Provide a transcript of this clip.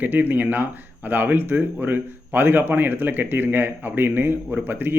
கட்டியிருந்தீங்கன்னா அதை அவிழ்த்து ஒரு பாதுகாப்பான இடத்துல கட்டிருங்க அப்படின்னு ஒரு பத்திரிகை.